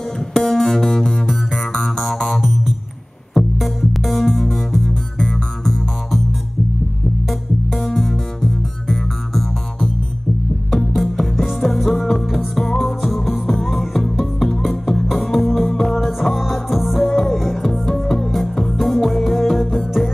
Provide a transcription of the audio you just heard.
These steps are looking small to me. I'm moving, but it's hard to say. The way I hit the